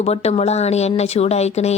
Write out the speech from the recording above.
പൊട്ടുമ്പോഴാണ് എണ്ണ ചൂടായിക്കണേ.